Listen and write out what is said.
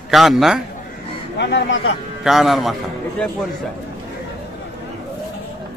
কান না? কান আর মাথা। কান আর মাথা। এটা পরিচয়।